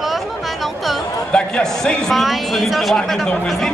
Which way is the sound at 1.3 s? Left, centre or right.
Centre.